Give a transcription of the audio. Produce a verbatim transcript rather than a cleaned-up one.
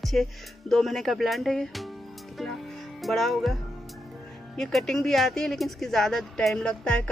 छः दो महीने का प्लांट है ये, कितना बड़ा होगा। ये कटिंग भी आती है लेकिन इसकी ज़्यादा टाइम लगता है।